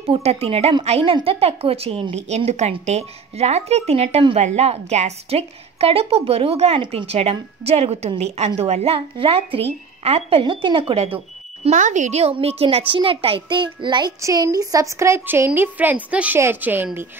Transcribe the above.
పూట తినడం అయినంత తక్కువ చేయండి. ఎందుకంటే రాత్రి తినటం వల్ల గ్యాస్ట్రిక్, కడుపు బరువుగా అనిపించడం జరుగుతుంది. అందువల్ల రాత్రి యాపిల్ను తినకూడదు. మా వీడియో మీకు నచ్చినట్టయితే లైక్ చేయండి, సబ్స్క్రైబ్ చేయండి, ఫ్రెండ్స్తో షేర్ చేయండి.